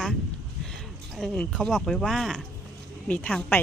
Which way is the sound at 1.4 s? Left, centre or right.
Centre.